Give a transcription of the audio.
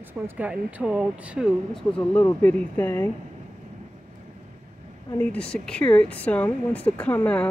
This one's gotten tall too. This was a little bitty thing. I need to secure it some. It wants to come out.